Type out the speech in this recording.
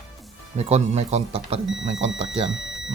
May contact pa rin, may contact yan.